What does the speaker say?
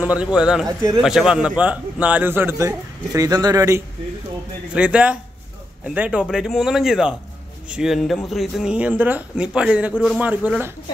പറഞ്ഞ് പോയതാണ്. പക്ഷെ വന്നപ്പോ 4 ദിവസം എടുത്ത്. ശ്രീത്ത എന്താ പരിപാടി? ശ്രീത്ത എന്താ ടോപ്പ് ലൈറ്റ് 3 എണ്ണം ചെയ്താ? എന്റെ ശ്രീത്ത നീ എന്താ, നീ പഴയതിനൊക്കെ ഒരുപാട് മാറിപ്പോലടാ.